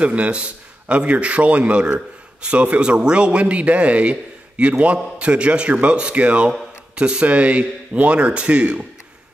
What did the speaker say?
Of your trolling motor. So if it was a real windy day, you'd want to adjust your boat scale to say 1 or 2.